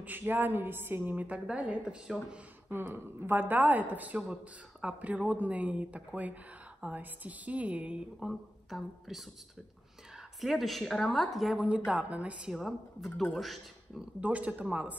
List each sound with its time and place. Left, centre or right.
0.0 s a woman's voice: right
2.7 s a woman's voice: right
8.3 s speech: centre
10.4 s a man's voice: centre
11.5 s speech: right
12.4 s a woman's voice: centre
14.2 s speech: right